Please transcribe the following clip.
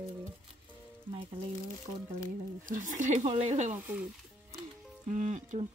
ម៉ែក៏លេលើកូនក៏លេលើស្គ្រីមកលេលើមកពូជូន។